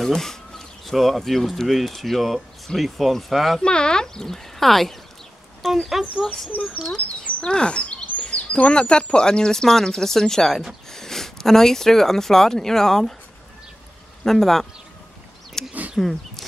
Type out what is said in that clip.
So I've used the ratio 3, 4 and 5. Mom? Hi. I've lost my hat. Ah. The one that Dad put on you this morning for the sunshine. I know you threw it on the floor, didn't you, at home? Remember that?